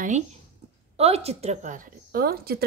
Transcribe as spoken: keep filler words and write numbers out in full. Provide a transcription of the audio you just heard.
आणि अचित्रकार अचित्र.